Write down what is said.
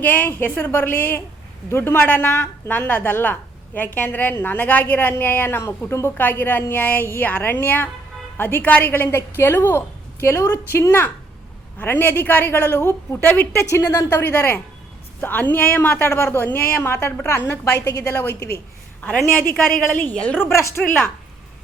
ಹೆಸರು ಬರಲಿ, ದುಡ್ಡು ಮಾಡೋಣ, ನನ್ನ ಅದಲ್ಲ. ಯಾಕೆಂದರೆ ನನಗಾಗಿರೋ ಅನ್ಯಾಯ, ನಮ್ಮ ಕುಟುಂಬಕ್ಕಾಗಿರೋ ಅನ್ಯಾಯ, ಈ ಅರಣ್ಯ ಅಧಿಕಾರಿಗಳಿಂದ ಕೆಲವರು ಚಿನ್ನ, ಅರಣ್ಯ ಅಧಿಕಾರಿಗಳಲ್ಲೂ ಪುಟವಿಟ್ಟ ಚಿನ್ನದಂಥವ್ರು ಇದ್ದಾರೆ. ಅನ್ಯಾಯ ಮಾತಾಡಬಾರ್ದು. ಅನ್ಯಾಯ ಮಾತಾಡ್ಬಿಟ್ರೆ ಅನ್ನಕ್ಕೆ ಬಾಯಿ ತೆಗೆದೆಲ್ಲ ಹೋಯ್ತೀವಿ. ಅರಣ್ಯ ಅಧಿಕಾರಿಗಳಲ್ಲಿ ಎಲ್ಲರೂ ಭ್ರಷ್ಟರಿಲ್ಲ.